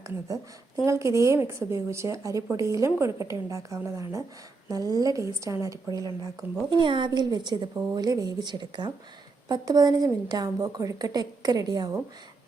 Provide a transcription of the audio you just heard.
നിങ്ങൾക്കിതേ mix ഉപയോഗിച്ച് അരിപ്പൊടിയിലും കൊഴുക്കട്ട ഉണ്ടാക്കാവുന്നതാണ്. നല്ല ടേസ്റ്റാണ് അരിപ്പൊടിയിൽ ഉണ്ടാക്കുമ്പോൾ. ഇനി ആവിയിൽ വെച്ച് ഇതുപോലെ വേവിച്ചെടുക്കാം. 10-15 മിനിറ്റ് ആകുമ്പോൾ കൊഴുക്കട്ടയൊക്കെ റെഡിയാവും.